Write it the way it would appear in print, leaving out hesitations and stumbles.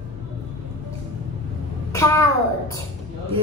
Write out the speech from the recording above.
Couch.